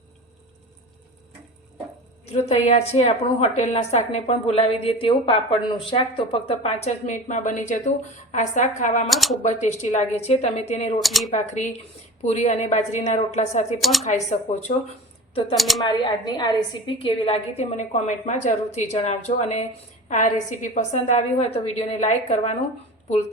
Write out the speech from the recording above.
મિત્રો, તૈયાર છે આપણું હોટેલના શાકને પણ ભૂલાવી દે તેવું પાપડનું શાક. તો ફક્ત 5 જ મિનિટમાં બની જતું આ શાક ખાવામાં ખૂબ જ ટેસ્ટી લાગે છે. તમે તેને રોટલી, ભાખરી, પૂરી અને બાજરીના રોટલા સાથે પણ ખાઈ શકો છો. તો તમને મારી આજની આ રેસીપી કેવી લાગી તે મને કોમેન્ટમાં જરૂરથી જણાવજો અને આ રેસીપી પસંદ આવી હોય તો વિડીયોને લાઇક કરવાનું ભૂલતા.